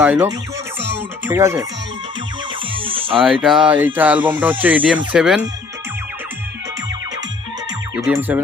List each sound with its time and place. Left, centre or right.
0.0 s speech: centre
2.8 s music: centre
3.2 s speech: centre
8.0 s speech: centre